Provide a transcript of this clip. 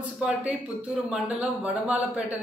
Municipality Puttur మండలం వడమాలపేట.